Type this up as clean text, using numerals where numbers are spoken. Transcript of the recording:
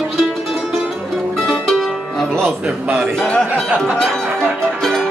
I've lost everybody.